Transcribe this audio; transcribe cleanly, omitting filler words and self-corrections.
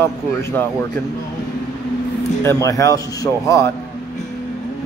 Cooler's not working, and my house is so hot.